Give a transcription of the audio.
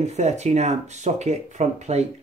13 amp socket front plate.